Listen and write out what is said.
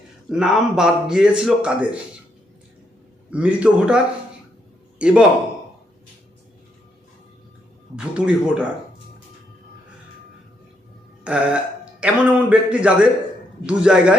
নাম বাদ গিয়েছিল কাদের? মৃত ভোটার এবং ভুতুড়ি ভোটার, এমন এমন ব্যক্তি যাদের দু জায়গায়।